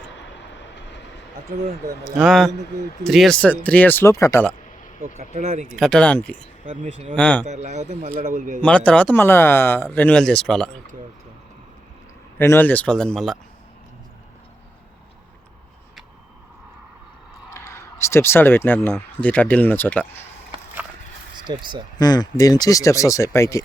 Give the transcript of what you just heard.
అట్లా కూడా ఉంటుందా మళ్ళీ? ఎందుకు? 3 ఇయర్స్ లోపు కట్టాలా. ఓ, కట్టడానికి. కట్టడానికి. పర్మిషన్. లేకపోతే మళ్ళీ డబ్బులు పే. మళ్ళీ తర్వాత మళ్ళీ రెన్యువల్ చేసుకోవాలా. Okay okay. Renewal చేసుకోవాలి దాన్ని మళ్ళీ. స్టెప్స్ ఆడ పెట్టినారు నా దీంట్లో అడ్డీలు ఉన్న చోట్ల. స్టెప్స్. దీని నుంచి స్టెప్స్ వస్తాయి పైకి.